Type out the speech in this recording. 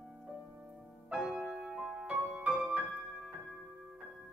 (no speech)